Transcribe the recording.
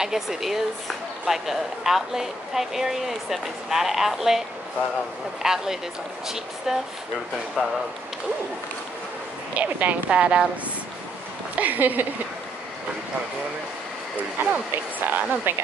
I guess it is like a outlet type area, except it's not an outlet. $5. The outlet is like cheap stuff. Everything $5. Ooh, everything $5. Are you kind of doing that? Or you I don't think so. I don't think.